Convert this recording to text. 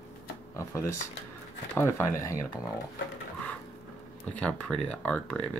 For this, I'll probably find it hanging up on my wall. Look how pretty that Arcbrave